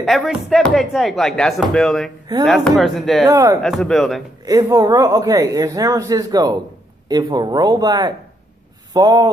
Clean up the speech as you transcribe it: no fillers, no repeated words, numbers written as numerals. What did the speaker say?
Every step they take, like, that's a building. That's the person dead. Dog, that's a building. Okay, in San Francisco, if a robot fall